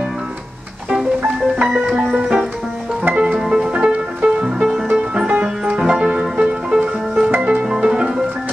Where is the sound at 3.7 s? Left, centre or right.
Right.